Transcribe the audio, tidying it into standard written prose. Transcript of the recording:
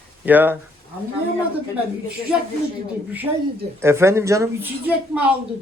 Ya. Anlayamadım ben. İçecek mi dedi, bir şey dedi. Efendim canım? İçecek mi aldı?